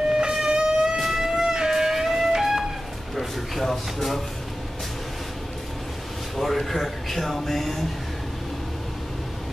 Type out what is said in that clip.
Cracker Cow stuff. Water Cracker Cow Man.